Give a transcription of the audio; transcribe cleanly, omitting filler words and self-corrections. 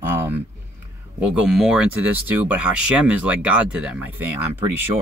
We'll go more into this too, but Hashem is like God to them, I think. I'm pretty sure.